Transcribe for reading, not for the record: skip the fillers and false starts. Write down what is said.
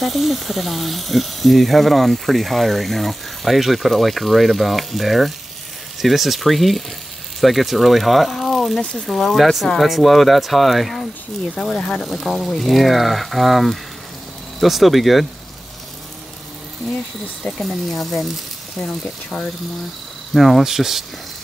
Setting to put it on. You have it on pretty high right now. I usually put it like right about there. See, this is preheat, so that gets it really hot. Oh, and this is the lower side. That's low, that's high. Oh, geez, I would have had it like all the way down. Yeah, they'll still be good. Maybe I should just stick them in the oven so they don't get charred more. No, let's just...